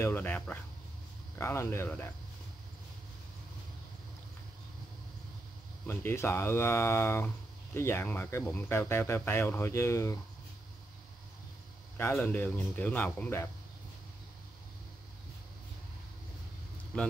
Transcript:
Đều là đẹp rồi, cá lên đều là đẹp. Mình chỉ sợ cái dạng mà cái bụng teo teo teo teo thôi, chứ cá lên đều nhìn kiểu nào cũng đẹp. Lên.